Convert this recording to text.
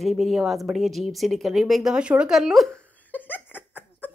मेरी आवाज़ बड़ी अजीब सी निकल रही है, मैं एक दफ़ा शुरू कर लूँ।